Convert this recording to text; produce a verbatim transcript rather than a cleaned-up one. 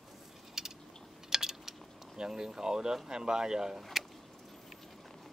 Nhận điện thoại đến hai mươi ba giờ.